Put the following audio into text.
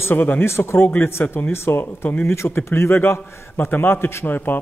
Seveda niso kroglice, to ni nič otipljivega, matematično je pa.